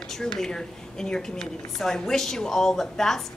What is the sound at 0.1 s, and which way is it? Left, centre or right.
A woman's voice, centre.